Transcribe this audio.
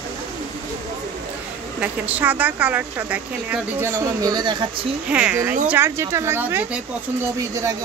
দেখেন সাদা কালারটা দেখেন, একটা ডিজাইন আমরা মেলে দেখাচ্ছি। হ্যাঁ, যার যেটা লাগবে, যেটাই পছন্দ হবে ঈদের আগে।